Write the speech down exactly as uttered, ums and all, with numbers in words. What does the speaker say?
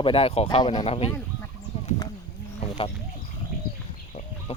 ไปได้ขอเข้าไปหน่อยนะครับพี่ ได้ลูกมาตรงนี้ก็ได้ได้หนึ่ง ขอบคุณครับ